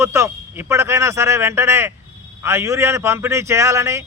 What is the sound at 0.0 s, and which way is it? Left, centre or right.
A man's voice, centre.